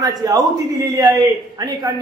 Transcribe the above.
आहुती दिलेली आहे, अनेकांनी.